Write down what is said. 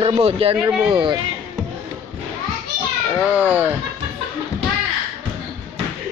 Rebut, jangan rebut. Terus.